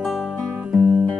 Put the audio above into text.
(no speech)